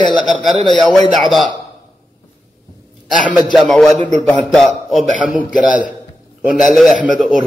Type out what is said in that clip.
La qarqarinayaa way dhacdaa. Axmed Jaamac waa nin Dhulbahantaa oo Maxamuud Garaada oo Naaley Axmed oo.